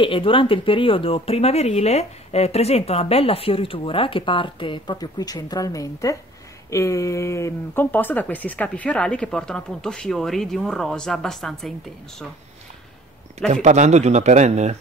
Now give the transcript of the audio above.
E durante il periodo primaverile presenta una bella fioritura che parte proprio qui centralmente, e composta da questi scapi fiorali che portano appunto fiori di un rosa abbastanza intenso. Stiamo parlando di una perenne?